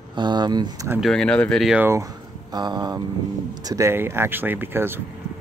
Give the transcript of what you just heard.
I'm doing another video today, actually, because